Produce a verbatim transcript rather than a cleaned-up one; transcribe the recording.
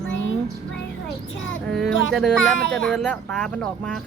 ไม่หอยเชอ เออมันจะเดินแล้วมันจะเดินแล้วตามันออกมา